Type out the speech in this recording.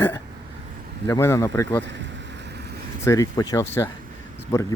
Для мене, наприклад, цей рік почався з.